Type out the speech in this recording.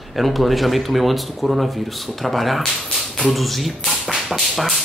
Era um planejamento meu antes do coronavírus. Vou trabalhar, produzir, pá, pá, pá, pá.